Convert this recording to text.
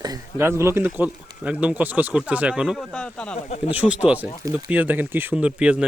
গাছগুলো কিন্তু একদম কচকচ করতেছে এখনো, কিন্তু সুস্থ আছে। কিন্তু পেঁয়াজ দেখেন কি সুন্দর পেঁয়াজ।